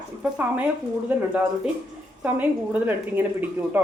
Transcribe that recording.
ഇപ്പം സമയം കൂടുതലുണ്ട്, അതുകൊണ്ട് സമയം കൂടുതലെടുത്ത് ഇങ്ങനെ പിടിക്കും കേട്ടോ.